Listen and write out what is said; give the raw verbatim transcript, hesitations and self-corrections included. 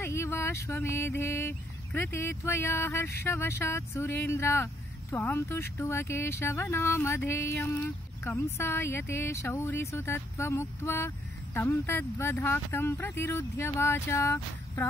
इवाश्वमेधे कृते त्वया हर्षवशात् सुरेन्द्र त्वां तुष्टुव केशवनामधेयम्। कंसायते शौरिसुतत्वमुक्त्वा तं तद्वधाक्तं प्रतिरुध्य वाचा।